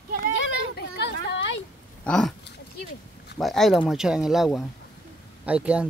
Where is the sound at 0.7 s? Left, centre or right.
Left.